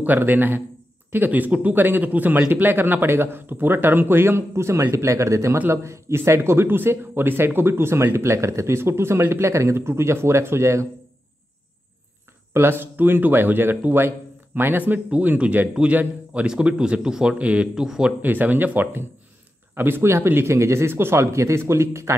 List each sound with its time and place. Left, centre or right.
0.0 s a man's voice: right
12.5 s a man's voice: right; by 18.1 s centre
18.2 s a man's voice: right